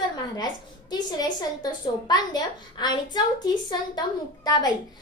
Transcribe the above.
महाराज, तिसरे संत सोपानदेव आणि चौथी संत मुक्ताबाई.